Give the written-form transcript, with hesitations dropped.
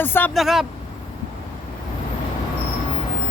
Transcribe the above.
ทรัพย์นะครับ